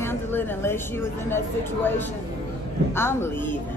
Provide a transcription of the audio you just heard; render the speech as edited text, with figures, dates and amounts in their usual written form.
Handle it unless you was in that situation. I'm leaving.